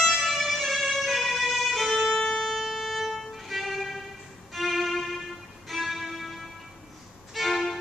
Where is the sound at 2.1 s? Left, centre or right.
Left.